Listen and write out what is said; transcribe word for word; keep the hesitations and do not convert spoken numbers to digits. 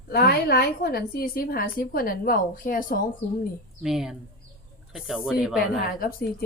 หลายหลายคนนั้นสี่สิบห้าสิบคนนั้นเว้าแค่สองคุ้มนี่ แม่นเขาเจ้าบ่ได้ สี่แปด เว้าหลาย ห้ากับสี่